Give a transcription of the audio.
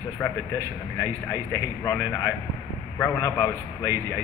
Just repetition. I mean, I used to hate running. Growing up, I was lazy. I